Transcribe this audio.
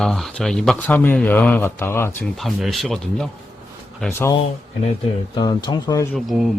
제가 2박 3일 여행을 갔다가 지금 밤 10시거든요. 그래서 얘네들 일단 청소해주고.